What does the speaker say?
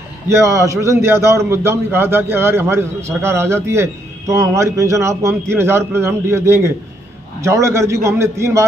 ये आश्वासन दिया था और मुद्दा भी कहा था कि अगर हमारी सरकार आ जाती है तो हमारी पेंशन आपको हम 3000 प्लस हम देंगे। जावड़ेकर जी को हमने 3 बार।